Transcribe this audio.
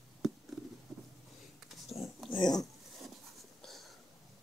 Hang on.